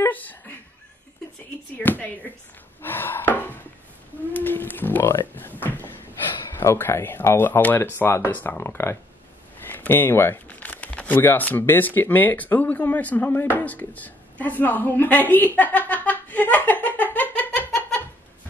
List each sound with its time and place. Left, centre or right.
0.1 s speech: left
1.8 s speech: left
6.6 s speech: left
10.5 s speech: left